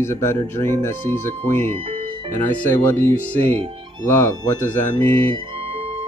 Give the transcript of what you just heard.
A better dream that sees a queen. And I say, what do you see? Love, what does that mean?